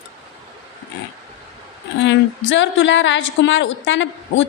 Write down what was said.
जर तुला राजकुमार.